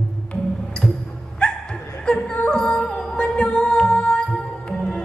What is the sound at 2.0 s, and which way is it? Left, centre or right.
Music, left.